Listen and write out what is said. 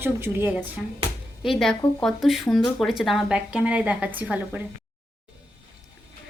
চোখ জুড়িয়ে গেছে। এই দেখো কত সুন্দর করেছে, দাঁড়া ব্যাক ক্যামেরায় দেখাচ্ছি ভালো করে।